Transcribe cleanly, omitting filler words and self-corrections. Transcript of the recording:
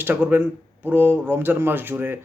চেষ্টা করবেন পুরো রমজান মাস জুড়ে।